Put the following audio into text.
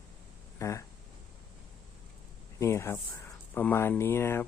นะ นี่ครับ ประมาณนี้นะครับ